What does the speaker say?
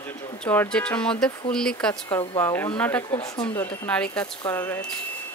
জর্জেটের মধ্যে ফুললি কাজ করা। ওয়াও, ওড়নাটা খুব সুন্দর, দেখুন আরি কাজ করা রয়েছে।